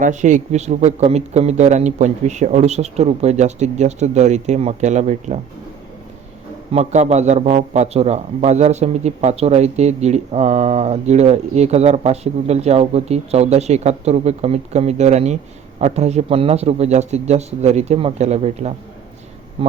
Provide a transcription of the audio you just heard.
1221 रुपये कमीत कमी दर आणि 2568 रुपये जास्तीत जास्त दर इथे मक्याला भेटला. मका बाजारभाव पाचोरा बाजार समिती पाचोरा येथे 1500 क्विंटलची आवक होती. 1471 रुपये कमीत कमी दर आणि 1850 रुपये जास्तीत जास्त दर इथे मक्याला भेटला.